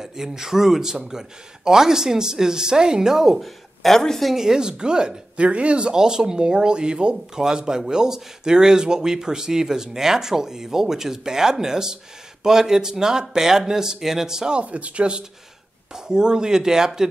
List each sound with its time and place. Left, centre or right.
0.0 s speech: centre
4.3 s speech: centre
5.4 s speech: right; by 14.5 s centre
14.5 s speech: right; by 17.1 s centre